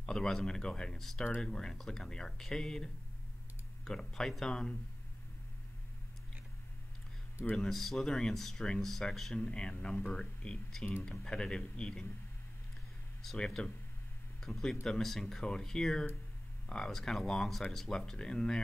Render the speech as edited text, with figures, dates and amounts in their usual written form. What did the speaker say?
Otherwise, I'm going to go ahead and get started. We're going to click on the arcade, go to Python. We were in the Slithering and Strings section and number 18, competitive eating. So we have to complete the missing code here. It was kind of long, so I just left it in there.